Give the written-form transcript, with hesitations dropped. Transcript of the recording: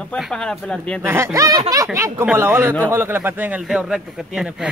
No pueden pasar a pelar dientes. Como la Olga, que solo que le pateen el dedo recto que tiene. Pues.